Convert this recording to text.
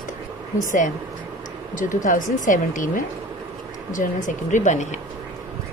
हुसैन, जो 2017 में general secretary बने हैं।